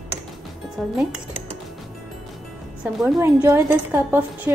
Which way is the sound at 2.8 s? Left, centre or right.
Centre.